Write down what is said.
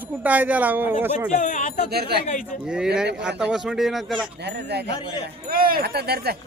कुठं आहे त्याला वसवंड? ये नाही आता, वसवंड येणार त्याला. आता धर.